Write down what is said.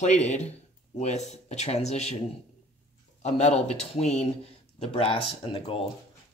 Plated with a transition, a metal between the brass and the gold.